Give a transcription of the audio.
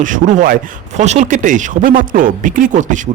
শুরু হয় ফসল কেটে সবেমাত্র বিক্রি করতে শুরু।